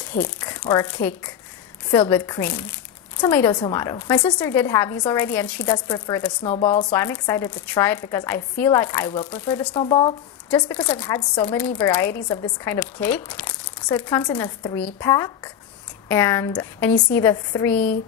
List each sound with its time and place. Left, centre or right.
0.4 s a woman's voice: centre
9.8 s a woman's voice: centre